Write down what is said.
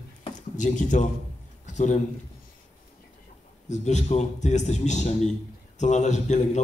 Dzięki to, którym, Zbyszku, ty jesteś mistrzem i to należy pielęgnować.